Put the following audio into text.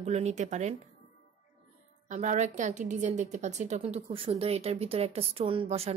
গুলো নিতে পারেন। আমরা আরো একটা আংটির ডিজাইন দেখতে পাচ্ছি, এটা কিন্তু খুব সুন্দর। এটার ভিতরে একটা স্টোন বসানো।